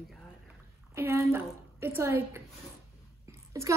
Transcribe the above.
And it's like, it's got